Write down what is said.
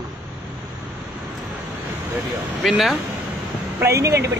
പിന്നെ പ്ലെയിന് കണ്ടുപിടിച്ചു.